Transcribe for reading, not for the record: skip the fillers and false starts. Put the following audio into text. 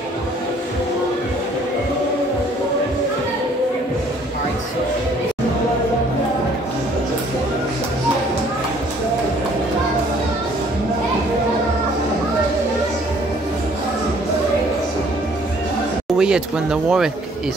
Weird when the Warwick is